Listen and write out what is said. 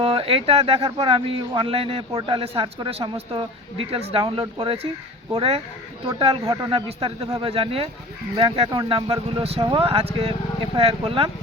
এটা দেখার পর আমি অনলাইনে পোর্টালে সার্চ করে সমস্ত ডিটেলস ডাউনলোড করেছি, করে টোটাল ঘটনা বিস্তারিতভাবে জানিয়ে ব্যাঙ্ক অ্যাকাউন্ট নাম্বারগুলো সহ আজকে এফআইআর করলাম।